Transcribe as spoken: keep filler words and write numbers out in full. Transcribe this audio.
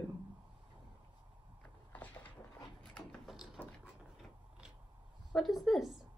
What is this?